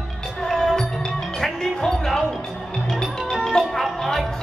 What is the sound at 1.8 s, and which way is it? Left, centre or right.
Basketball bounce, centre.